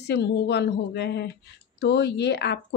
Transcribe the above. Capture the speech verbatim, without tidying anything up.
से move on हो गए हैं। तो ये आपको।